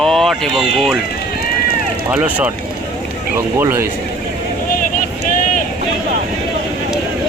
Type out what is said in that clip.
Shot এবং গোল, ভালো shot এবং গোল হয়েছে।